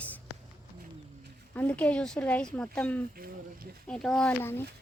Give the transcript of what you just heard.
అందుకే చూస్తారు గైస్ మొత్తం ఎట్లా పోవాలని.